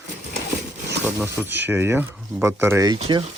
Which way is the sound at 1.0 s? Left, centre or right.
Right.